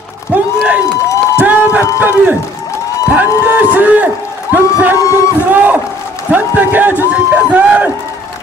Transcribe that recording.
국민의힘 조박범이를 반드시 금산군수로 선택해 주실 것을.